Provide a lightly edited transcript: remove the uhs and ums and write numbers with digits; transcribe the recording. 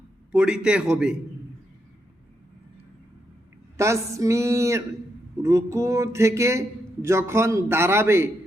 পড়িতে হবে। তাসমি রুকু থেকে যখন দাঁড়াবে।